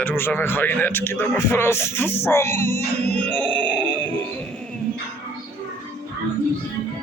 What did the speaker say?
Różowe choineczki to po prostu są.